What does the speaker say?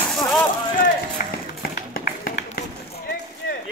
Stop!